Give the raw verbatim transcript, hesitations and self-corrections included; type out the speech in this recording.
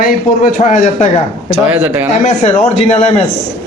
ভাই পড়বে ছয় হাজার টাকা। ছয় হাজার টাকা না? এমএস এর, অরিজিনাল এমএস।